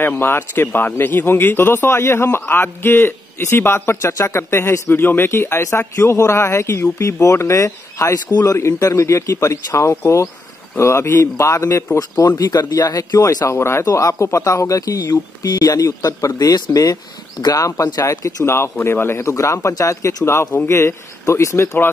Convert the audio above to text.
मार्च के बाद में ही होंगी। तो दोस्तों आइए हम आगे इसी बात पर चर्चा करते हैं इस वीडियो में कि ऐसा क्यों हो रहा है कि यूपी बोर्ड ने हाई स्कूल और इंटरमीडिएट की परीक्षाओं को अभी बाद में पोस्टपोन भी कर दिया है, क्यों ऐसा हो रहा है। तो आपको पता होगा कि यूपी यानी उत्तर प्रदेश में ग्राम पंचायत के चुनाव होने वाले हैं। तो ग्राम पंचायत के चुनाव होंगे तो इसमें थोड़ा